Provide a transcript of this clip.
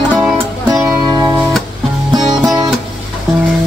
(no speech)